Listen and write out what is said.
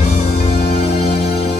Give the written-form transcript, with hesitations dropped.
(no speech)